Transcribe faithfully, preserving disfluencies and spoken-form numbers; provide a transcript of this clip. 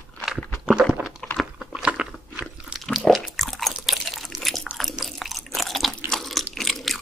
(no speech)